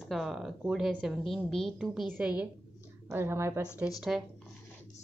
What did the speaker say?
इसका कोड है 17B, 2 piece है ये और हमारे पास स्टिच्ड है।